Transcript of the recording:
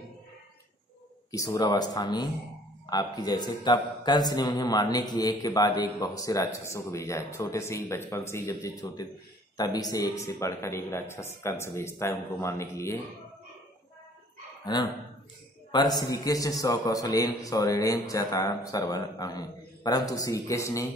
किशोरावस्था में आपकी जैसे, तब कंस ने उन्हें मारने के लिए एक के बाद एक बहुत से राक्षसों को भेजा है। छोटे से ही, बचपन से ही, जब से छोटे तभी से एक से बढ़कर एक राक्षस कंस भेजता है उनको मारने के लिए, है ना। पर श्री कृष्ण स्वकौशलेन शौर्येण च सर्वन, परंतु श्री कृष्ण ने।